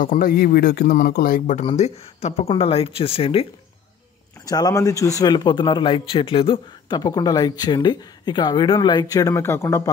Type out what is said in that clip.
కాకుండా ఈ వీడియో కింద మనకు లైక్ బటన్ ఉంది, తప్పకుండా లైక్ చేసేయండి. చాలామంది చూసి వెళ్ళిపోతున్నారు, లైక్ చేయట్లేదు, తప్పకుండా లైక్ చేయండి. ఇక ఆ వీడియోను లైక్ చేయడమే కాకుండా